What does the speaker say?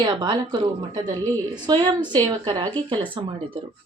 ಬಾಲಕರು ಮಠದಲ್ಲಿ ಸ್ವಯಂ ಸೇವಕರಾಗಿ ಕೆಲಸ ಮಾಡಿದರು.